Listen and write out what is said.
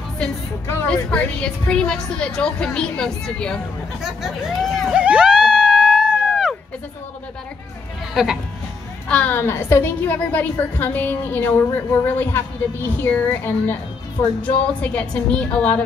Since this party is pretty much so that Joel can meet most of you. Okay. Is this a little bit better? Okay. So thank you everybody for coming. You know, we're really happy to be here and for Joel to get to meet a lot of